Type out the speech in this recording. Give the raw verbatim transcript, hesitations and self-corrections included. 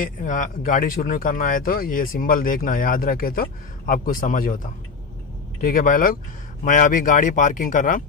गाड़ी शुरू करना है तो ये सिंबल देखना, याद रखे तो आपको समझ होता। ठीक है भाई लोग, मैं अभी गाड़ी पार्किंग कर रहा हूँ।